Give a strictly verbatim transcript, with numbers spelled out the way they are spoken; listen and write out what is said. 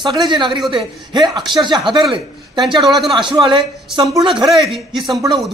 सगळे जे नागरिक होते हे अक्षरशः हादरले, त्यांच्या डोळ्यातून अश्रू आले. संपूर्ण घरं आहे ती ही संपूर्ण.